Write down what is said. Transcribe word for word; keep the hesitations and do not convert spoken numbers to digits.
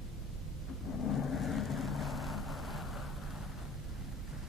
(no speech)